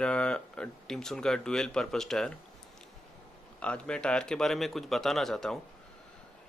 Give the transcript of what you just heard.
टिमसुन का dual purpose tyre. आज मैं टायर के बारे में कुछ बताना चाहता हूँ।